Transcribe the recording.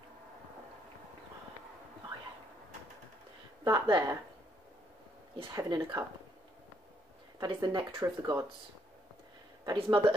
Oh yeah. That there is heaven in a cup. That is the nectar of the gods. That is Mother